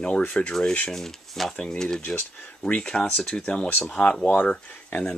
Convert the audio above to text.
No refrigeration, nothing needed. Just reconstitute them with some hot water and then